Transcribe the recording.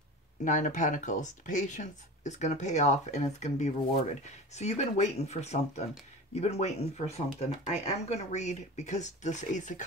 Nine of Pentacles. Patience is going to pay off and it's going to be rewarded. So you've been waiting for something. You've been waiting for something. I am going to read, because this Ace of